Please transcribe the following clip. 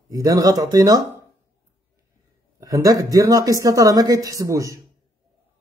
إذا غتعطينا عندك دير ناقص 3 راه ما كيتحسبوش.